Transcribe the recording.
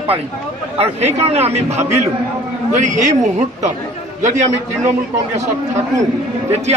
পাৰিব। আৰু সেইকাৰণে আমি ভাবিলোঁ, যদি এই মুহূৰ্তত যদি আমি তৃণমূল কংগ্ৰেছত থাকোঁ, তেতিয়া।